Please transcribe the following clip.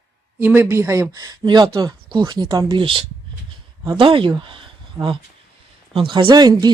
І ми бігаємо. Ну, я то в кухні там більш гадаю, а он хазяїн бігає.